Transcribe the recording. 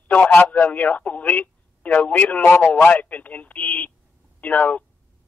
Still have them, you know, lead a normal life and be, you know,